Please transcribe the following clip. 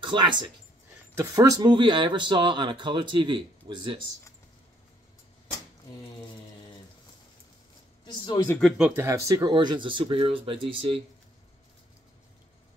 Classic. The first movie I ever saw on a color TV was this. And this is always a good book to have, Secret Origins of Superheroes by DC.